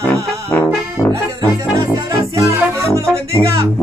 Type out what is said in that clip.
Gracias, gracias, gracias, gracias. Que Dios me los bendiga.